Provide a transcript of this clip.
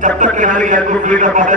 जब तक खिलाड़ी गेंद को फील्ड कर पाते।